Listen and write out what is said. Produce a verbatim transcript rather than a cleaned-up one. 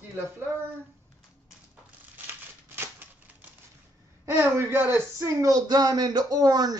Guy Lafleur. And we've got a single diamond orange.